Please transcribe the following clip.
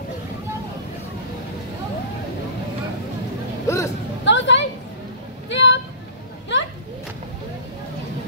Lurus. Selesai. Siap. Gerak.